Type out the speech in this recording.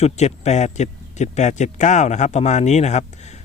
0.78 7 78 79 นะครับ ประมาณนี้นะครับ